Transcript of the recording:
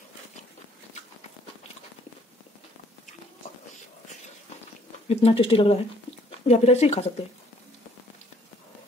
इतना टेस्टी लग रहा है, या फिर ऐसे ही खा सकते हैं।